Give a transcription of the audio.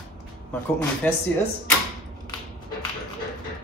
Mal gucken, wie fest sie ist.